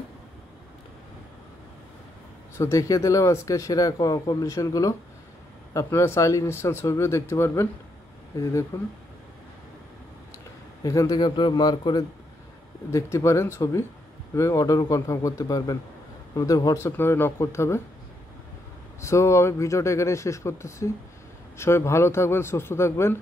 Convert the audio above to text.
So দেখিয়ে দিলাম আজকে সেরা কম্বিনেশনগুলো। আপনারা চাইলে ইনস্ট্যান্ট ছবিও দেখতে পারবেন। এই যে দেখুন, এখান থেকে আপনারা মার্ক করে দেখতে পারেন ছবি এবং অর্ডারও কনফার্ম করতে পারবেন। আমাদের হোয়াটসঅ্যাপ নাম্বারে নক করতে হবে। সো আমি ভিডিওটা এখানে শেষ করতেছি। সবাই ভালো থাকবেন, সুস্থ থাকবেন।